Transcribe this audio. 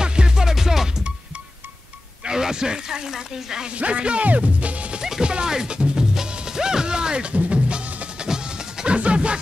Fucking bollocks off. Now rush it. We're talking about things that I haven't done Let's go. Come alive. You're alive. That's a fucking.